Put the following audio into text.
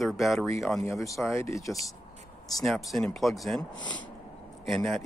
Battery on the other side, it just snaps in and plugs in, and that